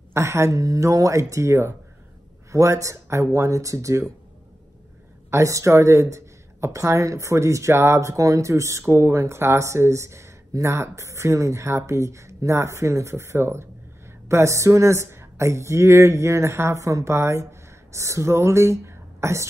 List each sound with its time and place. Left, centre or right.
0.1 s speech: right
5.3 s speech: right